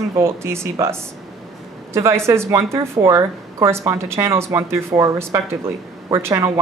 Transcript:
Volt DC bus. Devices 1 through 4 correspond to channels 1 through 4 respectively, where channel